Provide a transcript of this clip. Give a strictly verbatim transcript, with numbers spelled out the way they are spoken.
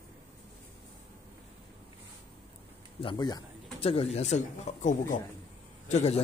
染不染？这个颜色够不够？这个颜。